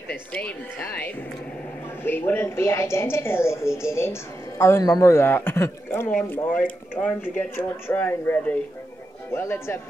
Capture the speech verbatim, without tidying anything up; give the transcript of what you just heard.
The same time. We wouldn't be identical if we didn't. I remember that. Come on, Mike. Time to get your train ready. Well, it's a